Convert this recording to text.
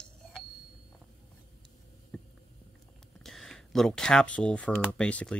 Little capsule for basically